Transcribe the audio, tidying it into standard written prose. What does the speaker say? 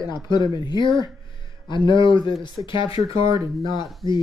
And I put them in here. I know that it's the capture card and not the